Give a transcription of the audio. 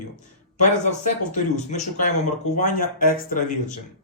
Перш за все, повторюсь, ми шукаємо маркування Extra Virgin.